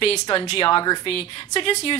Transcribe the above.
based on geography. So just use